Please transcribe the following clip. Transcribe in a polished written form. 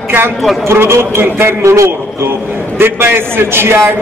Accanto al prodotto interno lordo debba esserci anche